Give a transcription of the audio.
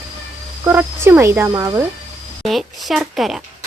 കുറച്ച് മൈദാമാവ്, പിന്നെ ശർക്കര.